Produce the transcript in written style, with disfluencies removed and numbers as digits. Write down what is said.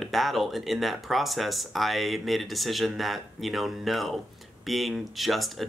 Battle, and in that process, I made a decision that, you know, no, being just a